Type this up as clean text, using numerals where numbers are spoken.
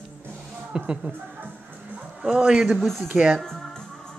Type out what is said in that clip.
Oh, here's the Bootsy cat.